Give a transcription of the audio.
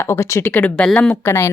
ఒక చిటికెడు బెల్లం ముక్కనైనా.